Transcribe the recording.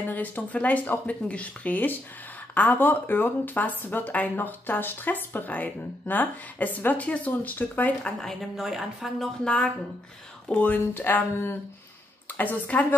Richtung, vielleicht auch mit einem Gespräch, aber irgendwas wird einen noch da Stress bereiten. Ne? Es wird hier so ein Stück weit an einem Neuanfang noch nagen. Und also es kann